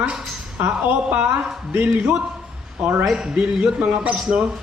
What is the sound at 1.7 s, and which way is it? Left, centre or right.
Speech, right.